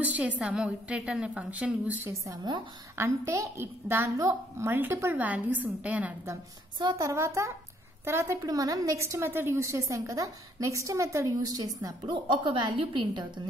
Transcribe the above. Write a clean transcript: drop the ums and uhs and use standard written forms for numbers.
చేసామో, ఇటరేటర్ అనే function use చేసామో అంటే దానిలో మల్టిపుల్ వాల్యూస్ ఉంటాయి అని అర్థం. సో తర్వాత ఇప్పుడు మనం next method use చేసాం కదా, next method use చేసినప్పుడు ఒక వాల్యూ ప్రింట్ అవుతుంది.